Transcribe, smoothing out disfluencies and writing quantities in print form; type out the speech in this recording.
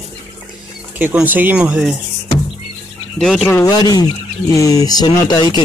Que conseguimos de otro lugar y se nota ahí que